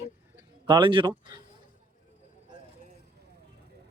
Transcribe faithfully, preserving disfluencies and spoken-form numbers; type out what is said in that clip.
கலைஞ்சிரும்.